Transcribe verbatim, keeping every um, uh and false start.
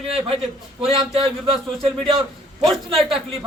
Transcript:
नाही पाहिजेत, कोणी आमच्या विरोधात सोशल मीडियावर पोस्ट नाही टाकली.